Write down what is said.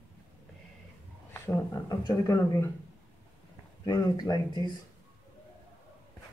So I'm actually going to be doing it like this.